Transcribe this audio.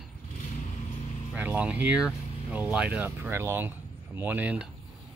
Right along here, it'll light up right along from one end.